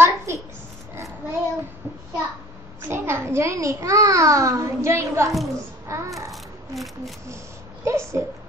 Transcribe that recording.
Artis. Saya nak join ni. Ah, join guys. Ah. That's it.